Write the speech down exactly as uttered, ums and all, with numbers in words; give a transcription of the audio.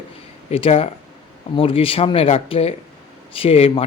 এটা মুরগির সামনে রাখলে সে।